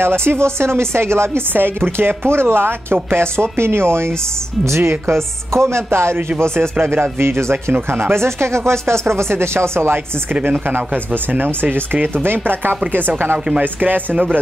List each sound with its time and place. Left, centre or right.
0.0 s speech: right
1.5 s speech: right
4.6 s speech: right
11.3 s speech: right